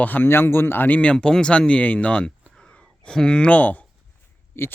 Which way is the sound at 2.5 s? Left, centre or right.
Centre.